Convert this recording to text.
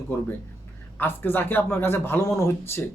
করবে। আজকে যাকে আপনার কাছে ভালো মনে হচ্ছে,